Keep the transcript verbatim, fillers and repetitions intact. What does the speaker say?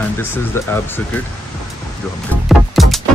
And this is the ab circuit जो हम।